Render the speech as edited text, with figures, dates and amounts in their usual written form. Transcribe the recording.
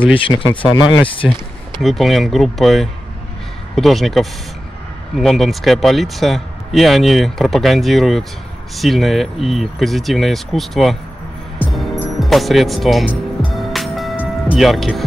Различных национальностей. Выполнен группой художников «Лондонская полиция». И они пропагандируют сильное и позитивное искусство посредством ярких.